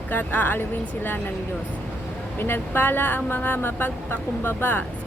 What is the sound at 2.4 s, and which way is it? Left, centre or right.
Speech, left.